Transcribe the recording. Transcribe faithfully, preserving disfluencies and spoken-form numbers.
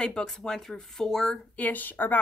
Books one through four-ish are about.